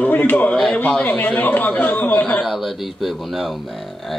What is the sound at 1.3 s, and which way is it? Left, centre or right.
Speech, left.